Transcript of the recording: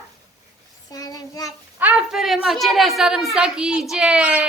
Sarımsak. Aferin, Açelya sarımsak yiyecek.